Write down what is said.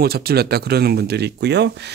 접질렀다 그러는 분들이 있고요.